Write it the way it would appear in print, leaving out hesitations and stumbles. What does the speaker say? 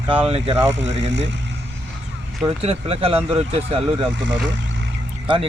కాలనీకి రావటం జరిగింది. ఇక్కడ వచ్చిన పిల్లకాయలు అందరూ వచ్చేసి అల్లూరు వెళ్తున్నారు. కానీ.